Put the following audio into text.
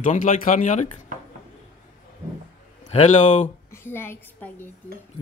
Don't like karnıyarık? Hello. I like spaghetti.